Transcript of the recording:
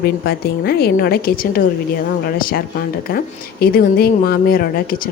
அப்படின்னு பார்த்தீங்கன்னா, என்னோடய kitchen tour video தான் உங்களோட ஷேர் பண்ணிருக்கேன். இது வந்து எங்கள் மாமியாரோட கிச்சன்.